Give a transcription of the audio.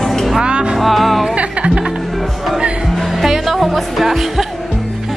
Ah, wow. Kayo na humusga.